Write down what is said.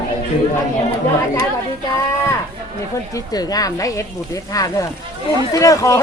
ข้าวเหนียวหมูยออาจารย์สวัสดีจ้า มีคนจิตเจองามได้เอ็ดบุตรเอ็ดทานเนอะปุ่มที่เรื่องของ